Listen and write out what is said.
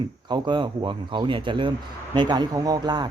เขาก็หัวของเขาเนี่ยจะเริ่มในการที่เขางอกราก